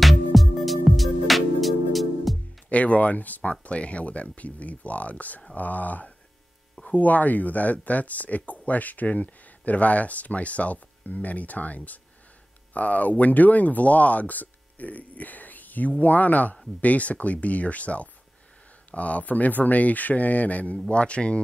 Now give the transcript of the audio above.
Hey everyone, it's Mark Player here with MPV Vlogs. Who are you? That's a question that I've asked myself many times. When doing vlogs, you want to basically be yourself. From information and watching